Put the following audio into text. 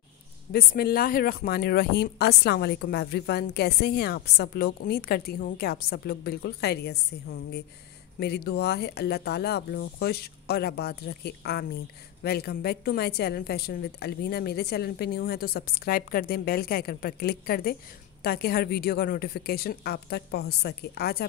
बिस्मिल्लाहिर्रहमानिर्रहीम। अस्सलाम वालेकुम एवरीवन, कैसे हैं आप सब लोग? उम्मीद करती हूँ कि आप सब लोग बिल्कुल खैरियत से होंगे। मेरी दुआ है अल्लाह ताला आप लोगों को खुश और आबाद रखे, आमीन। Welcome back to my channel fashion with Albina. मेरे चैनल पे न्यू है तो सब्सक्राइब कर दें, बेल के आइकन पर क्लिक कर दें ताकि हर वीडियो का नोटिफिकेशन आप तक पहुंच सके। आज।